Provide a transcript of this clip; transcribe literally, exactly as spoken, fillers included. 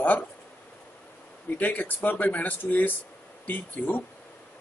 We take x bar by minus two a is t cube.